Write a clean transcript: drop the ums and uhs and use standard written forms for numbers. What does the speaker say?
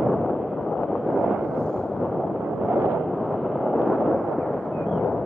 (no speech)